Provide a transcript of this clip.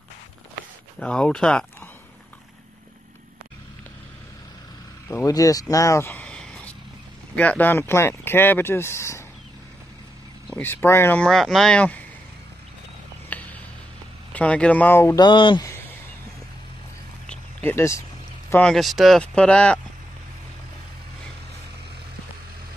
Y'all hold tight. But we just now got down to planting cabbages. We spraying them right now. Trying to get them all done. Get this fungus stuff put out.